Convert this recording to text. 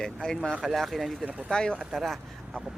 Ayun mga kalaki, nandito na po tayo at tara, ako